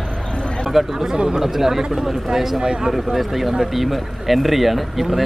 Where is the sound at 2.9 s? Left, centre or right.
Centre.